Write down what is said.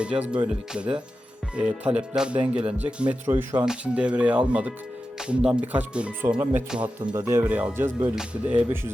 Böylelikle de talepler dengelenecek. Metroyu şu an için devreye almadık. Bundan birkaç bölüm sonra metro hattında devreye alacağız. Böylelikle de E5.